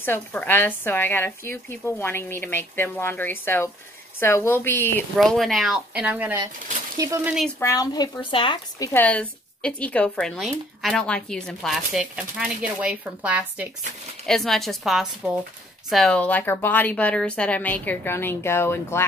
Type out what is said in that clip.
Soap for us. So I got a few people wanting me to make them laundry soap. So we'll be rolling out, and I'm going to keep them in these brown paper sacks because it's eco-friendly. I don't like using plastic. I'm trying to get away from plastics as much as possible. So like our body butters that I make are going to go in glass.